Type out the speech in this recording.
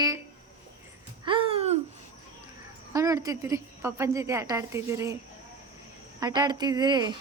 ಹಾಂ, ನೋಡ್ತಿದ್ದೀರಿ, ಪಪ್ಪನ ಜೊತೆ ಆಟ ಆಡ್ತಿದ್ದೀರಿ, ಆಟ ಆಡ್ತಿದ್ದೀರಿ.